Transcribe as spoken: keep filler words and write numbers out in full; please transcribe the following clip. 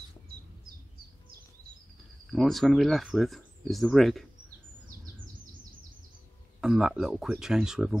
And all it's going to be left with is the rig and that little quick change swivel.